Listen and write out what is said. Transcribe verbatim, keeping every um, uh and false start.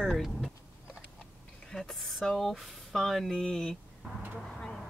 That's so funny.